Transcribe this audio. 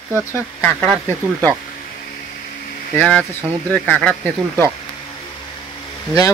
আচ্ছা, কাঁকড়ার তেঁতুল টক, এখানে আছে সমুদ্রের কাঁকড়ার তেঁতুল টক। যাই।